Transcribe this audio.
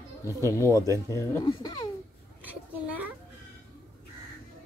Młody, nie? Kina.